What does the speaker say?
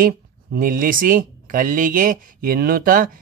ನಿಲ್ಲಿಸಿ ಕಲ್ಲಿಗೆ ಎನ್ನುತ್ತಾ.